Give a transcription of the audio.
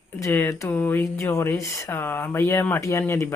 যে তুই যে করিস, ভাইয়া মাটি আনিয়া দিবা।